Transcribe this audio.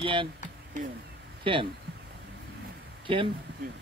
Again? Tim. Tim? Tim?